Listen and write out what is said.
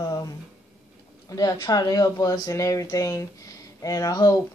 They'll try to help us and everything. And I hope.